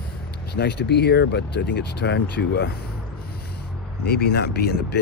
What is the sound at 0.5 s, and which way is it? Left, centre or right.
Speech, left.